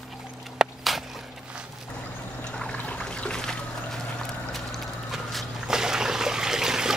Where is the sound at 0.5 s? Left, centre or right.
Centre.